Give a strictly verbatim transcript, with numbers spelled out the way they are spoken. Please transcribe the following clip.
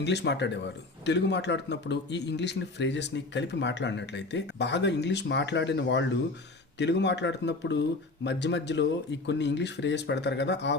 English మాట్లాడేవారు తెలుగు మాట్లాడుతున్నప్పుడు ఈ ఇంగ్లీష్ని ఫ్రేజెస్ని కలిపి మాట్లాడినట్లయితే, బాగా ఇంగ్లీష్ మాట్లాడిన వాళ్ళు తెలుగు మాట్లాడుతున్నప్పుడు మధ్య మధ్యలో ఈ కొన్ని ఇంగ్లీష్ ఫ్రేజెస్ పెడతారు కదా, ఆ.